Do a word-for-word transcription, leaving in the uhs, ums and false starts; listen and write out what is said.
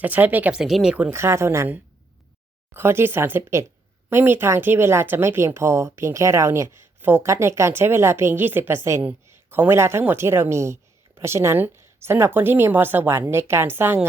จะใช้ไปกับสิ่งที่มีคุณค่าเท่านั้น ข้อที่ สามสิบเอ็ด ไม่มีทางที่เวลาจะไม่เพียงพอ เพียงแค่เราเนี่ยโฟกัสในการใช้เวลาเพียง ยี่สิบเปอร์เซ็นต์ของเวลาทั้งหมดที่เรามี เพราะฉะนั้นสำหรับคนที่มีพรสวรรค์ในการสร้าง